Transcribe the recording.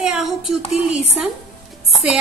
De ajo que utilizan sea